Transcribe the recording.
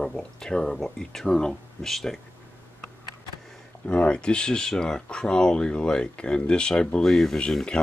Terrible, terrible, eternal mistake. All right, this is Crowley Lake, and this, I believe, is in